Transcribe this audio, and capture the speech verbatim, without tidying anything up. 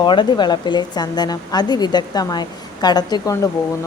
കോടതിവളപ്പിലെ ചന്ദനം അതിവിദഗ്ധമായി കടത്തിക്കൊണ്ടുപോകുന്നു.